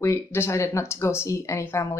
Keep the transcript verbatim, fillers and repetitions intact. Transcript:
We decided not to go see any family.